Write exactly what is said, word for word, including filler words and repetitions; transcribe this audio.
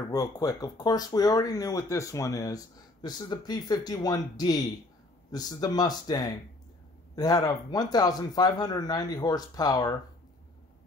Real quick. Of course, we already knew what this one is. This is the P fifty-one D. This is the Mustang. It had a one thousand five hundred ninety horsepower.